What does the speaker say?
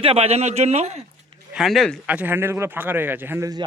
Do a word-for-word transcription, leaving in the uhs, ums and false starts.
এটা বাজানোর জন্য হ্যান্ডেল আছে, হ্যান্ডেলগুলো ফাঁকা রয়ে গেছে, হ্যান্ডেল।